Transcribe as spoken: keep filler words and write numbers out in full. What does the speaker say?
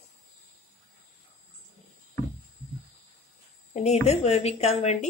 ഇനി ഇത് വേവിക്കാൻ വേണ്ടി.